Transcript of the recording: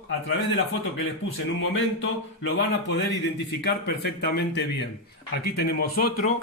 A través de la foto que les puse en un momento, lo van a poder identificar perfectamente bien. Aquí tenemos otro.